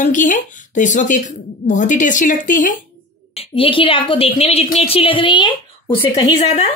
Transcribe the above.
की है तो इस वक्त एक बहुत ही टेस्टी लगती है। ये खीर आपको देखने में जितनी अच्छी लग रही है उससे कहीं ज्यादा।